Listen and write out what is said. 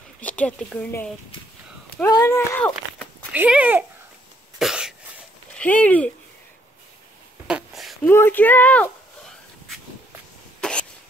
Let's get the grenade. Run out! Hit it! Hit it! Watch out!